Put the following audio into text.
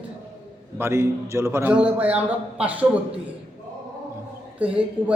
বাড়ি জলপাড়া। জলে পাই আমরা পার্শ্ববর্তী। তো সেই।